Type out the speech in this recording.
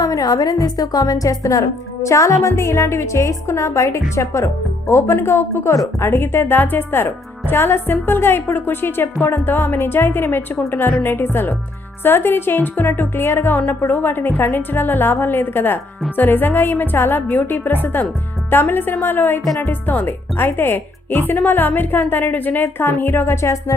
ఆమెను అభినందిస్తూ కామెంట్ చేస్తున్నారు. చాలా మంది ఇలాంటివి చేసుకున్నా బయటికి చెప్పరు, ఓపెన్ గా ఒప్పుకోరు, అడిగితే దాచేస్తారు. చాలా సింపుల్ గా ఇప్పుడు ఖుషి చెప్పుకోవడంతో ఆమె నిజాయితీని మెచ్చుకుంటున్నారు నెటిజన్లు. సర్జరీ చేయించుకున్నట్టు క్లియర్ గా ఉన్నప్పుడు వాటిని ఖండించడంలో లాభం లేదు కదా. సో నిజంగా ఈమె చాలా బ్యూటీ. ప్రస్తుతం తమిళ సినిమాలో అయితే నటిస్తోంది. అయితే ఈ సినిమాలో అమీర్ ఖాన్ తనయుడు జునైద్ ఖాన్ హీరోగా చేస్తున్నట్టు.